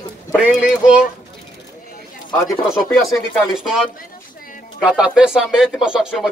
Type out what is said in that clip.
Πριν λίγο, αντιπροσωπεία συνδικαλιστών, καταθέσαμε αίτημα στο αξιωματικό.